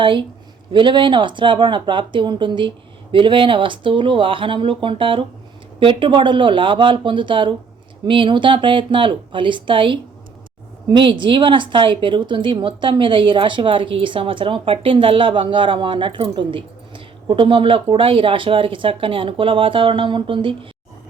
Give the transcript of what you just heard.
విలువైన వస్త్రాభరణ ప్రాప్తి ఉంటుంది. విలువైన వస్తువులు, వాహనములు కొంటారు. పెట్టుబడుల్లో లాభాలు పొందుతారు. మీ నూతన ప్రయత్నాలు ఫలిస్తాయి. మీ జీవన స్థాయి పెరుగుతుంది. మొత్తం మీద ఈ రాశి వారికి ఈ సంవత్సరం పట్టిందల్లా బంగారం అన్నట్లుంటుంది. కుటుంబంలో కూడా ఈ రాశి వారికి చక్కని అనుకూల వాతావరణం ఉంటుంది.